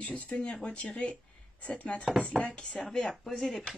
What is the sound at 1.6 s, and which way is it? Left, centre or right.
Speech, left.